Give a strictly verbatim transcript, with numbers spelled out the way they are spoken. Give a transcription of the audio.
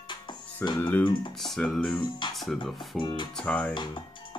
Salute, salute to the full time.